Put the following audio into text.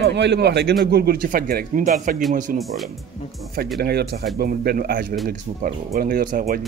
Mooy li ma wax rek, gën a góorgóorlu ci faj gi rek. Ñun daal faj gi mooy sunu problème. Faj gi, da nga yor sa xaj ba mu benn âge bi rek nga gis mu parvo, wala nga yor sa xaj.